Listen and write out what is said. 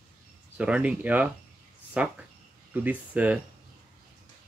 Surrounding air suck to this.